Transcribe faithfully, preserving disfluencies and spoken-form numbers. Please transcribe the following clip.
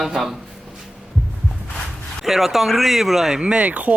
ทำ โอเคเราต้องรีบเลยเมฆโค